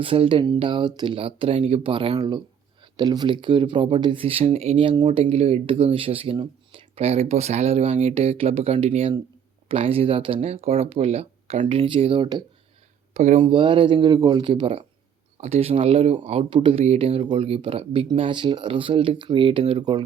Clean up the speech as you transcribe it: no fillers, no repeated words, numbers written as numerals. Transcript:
Result ഉണ്ടാവത്തില്ല, അത്രേ എനിക്ക് പറയാനുള്ളൂ. എന്തായാലും ഫ്ലിക്ക് ഒരു പ്രോപ്പർ ഡിസിഷൻ ഇനി അങ്ങോട്ടെങ്കിലും എടുക്കുമെന്ന് വിശ്വസിക്കുന്നു. പ്ലെയർ ഇപ്പോൾ സാലറി വാങ്ങിയിട്ട് ക്ലബ്ബ് കണ്ടിന്യൂ ചെയ്യാൻ പ്ലാൻ ചെയ്താൽ തന്നെ കുഴപ്പമില്ല, കണ്ടിന്യൂ ചെയ്തോട്ട്. പകരം വേറെ ഏതെങ്കിലും ഒരു ഗോൾ കീപ്പർ, അത്യാവശ്യം നല്ലൊരു ഔട്ട്പുട്ട് ക്രിയേറ്റ് ചെയ്യുന്നൊരു goal keeper, big മാച്ചിൽ റിസൾട്ട് ക്രിയേറ്റ് ചെയ്യുന്നൊരു ഗോൾ.